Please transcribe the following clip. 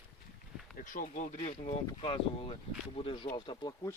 Якщо Gold Drift ми вам показували, то буде жовта плакучка.